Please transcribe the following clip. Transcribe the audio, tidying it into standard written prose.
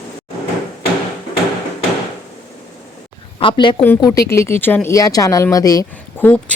आपल्या कुंकू टिकली किचन या चॅनलमध्ये खूप.